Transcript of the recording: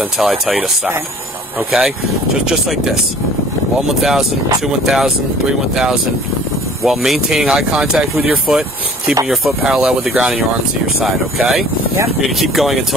Until I tell you to stop. Okay? So just like this. 1 1,000, 2 1,000, 3 1,000, while maintaining eye contact with your foot, keeping your foot parallel with the ground and your arms at your side, okay? Yep. You're going to keep going until